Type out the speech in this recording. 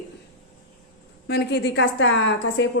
మనకి ఇది కాసేపు.